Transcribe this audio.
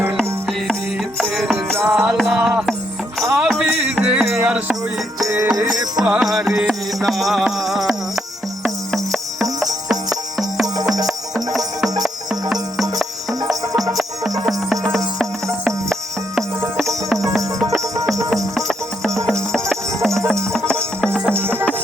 পীড়িতের জ্বালা আমি যে আর সইতে পারি না।